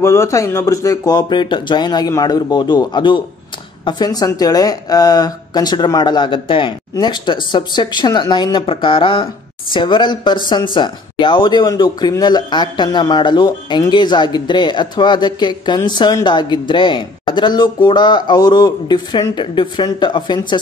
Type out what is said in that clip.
ಅಥವಾ ಇನ್ನೊಬ್ಬರ ಜೊತೆ ಕೋಆಪರೇಟ್ ಜಾಯಿನ್ ಆಗಿ ಮಾಡಿರ್ಬೋದು, ಅದು ಅಫೆನ್ಸ್ ಅಂತೇಳಿ ಕನ್ಸಿಡರ್ ಮಾಡಲಾಗುತ್ತೆ. ನೆಕ್ಸ್ಟ್ ಸಬ್ಸೆಕ್ಷನ್ 9 ನ ಪ್ರಕಾರ ಸೆವರಲ್ ಪರ್ಸನ್ಸ್ ಯಾವುದೇ ಒಂದು ಕ್ರಿಮಿನಲ್ ಆಕ್ಟ್ ಅನ್ನ ಮಾಡಲು ಎಂಗೇಜ್ ಆಗಿದ್ರೆ ಅಥವಾ ಅದಕ್ಕೆ ಕನ್ಸರ್ನ್ಡ್ ಆಗಿದ್ರೆ, ಅದರಲ್ಲೂ ಕೂಡ ಅವರು different different offences.